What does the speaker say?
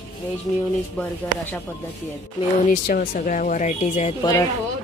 Veg mayonnaise burger अशा पद्धती आहेत. मेयोनीजच्या सगळ्या व्हरायटीज आहेत. परत.